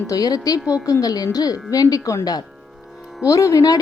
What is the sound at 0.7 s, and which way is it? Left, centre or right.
Speech, left.